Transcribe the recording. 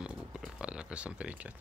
Mă bucur faza că sunt pericheat.